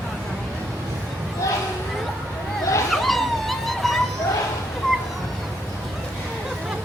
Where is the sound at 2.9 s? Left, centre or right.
Centre.